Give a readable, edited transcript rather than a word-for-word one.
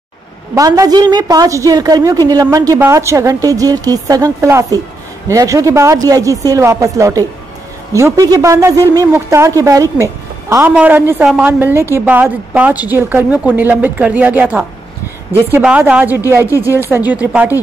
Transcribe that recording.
Banda jail में 5 jail कर्मियों के निलंबन के बाद 6 घंटे जेल की सघन तलाशी, निरीक्षण के बाद डीआईजी सेल वापस लौटे। यूपी के बांदा जेल में मुख्तार के बैरिक में आम और अन्य सामान मिलने के बाद 5 जेल कर्मियों को निलंबित कर दिया गया था, जिसके बाद आज डीआईजी जेल संजीव त्रिपाठी।